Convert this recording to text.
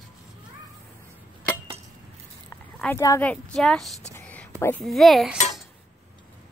I dug it just with this.